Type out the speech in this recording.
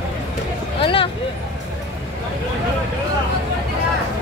ಅಣ್ಣ.